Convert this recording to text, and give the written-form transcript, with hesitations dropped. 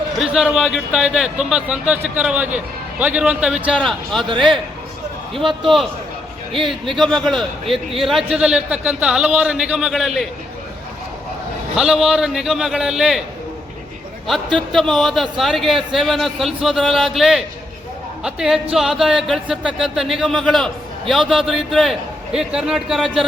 Reserve ಆಗಿಡ್ತಾ ಇದೆ. ತುಂಬ ಸಂತೋಷಕರವಾಗಿರುವಂಥ ವಿಚಾರ. ಆದರೆ ಇವತ್ತು ಈ ನಿಗಮಗಳು, ಈ ರಾಜ್ಯದಲ್ಲಿರ್ತಕ್ಕಂಥ ಹಲವಾರು ನಿಗಮಗಳಲ್ಲಿ ಅತ್ಯುತ್ತಮವಾದ ಸಾರಿಗೆ ಸೇವೆಯನ್ನು ಸಲ್ಲಿಸೋದ್ರಲ್ಲಾಗಲಿ ಅತಿ ಹೆಚ್ಚು ಆದಾಯ ಗಳಿಸಿರ್ತಕ್ಕಂಥ ನಿಗಮಗಳು ಯಾವುದಾದ್ರೂ ಇದ್ರೆ ಈ ಕರ್ನಾಟಕ ರಾಜ್ಯ.